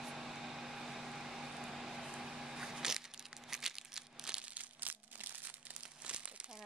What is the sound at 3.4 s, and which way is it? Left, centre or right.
Crumpling, centre.